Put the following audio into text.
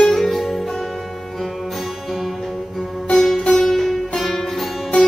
(no speech)